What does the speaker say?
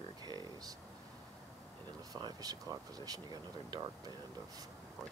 Haze. And in the 5-ish o'clock position, you got another dark band of